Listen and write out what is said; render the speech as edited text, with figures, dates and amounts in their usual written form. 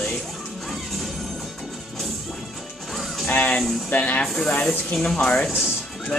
And then after that, it's Kingdom Hearts.